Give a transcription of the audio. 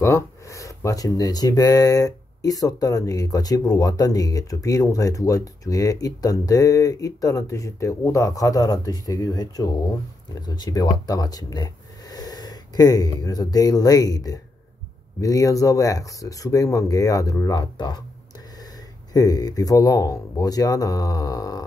마침내 집에 있었다는 얘기니까 집으로 왔다는 얘기겠죠. 비동사의 두 가지 뜻 중에 있단데 있다는 뜻일 때 오다 가다라는 뜻이 되기도 했죠. 그래서 집에 왔다 마침내. 오케이. 그래서 they laid millions of eggs, 수백만 개의 알을 낳았다. 오케이. Before long, 머지않아.